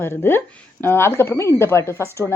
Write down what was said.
வருது. அதுக்கப்புறமே இந்த பாட்டு ஃபஸ்ட் ஒன்று.